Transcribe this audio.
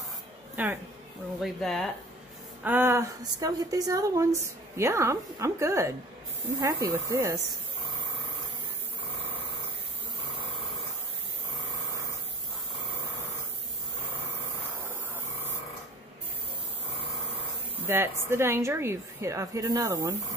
All right, we're gonna leave that. Let's go hit these other ones. Yeah, I'm good. I'm happy with this. That's the danger. I've hit another one.